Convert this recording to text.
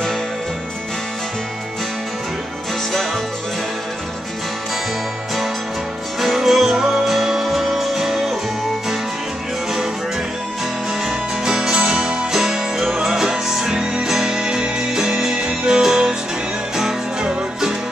Through the Southland, through old Virginia grand, will I see those hills of Georgia?